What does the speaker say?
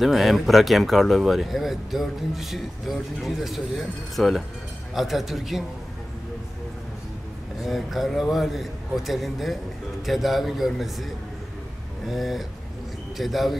Değil mi? Hem Prag hem Karlovy Vary. Evet, dördüncüyü de söyleyeyim. Söyle. Atatürk'ün Karlovy Vary Oteli'nde tedavi görmesi, tedavi.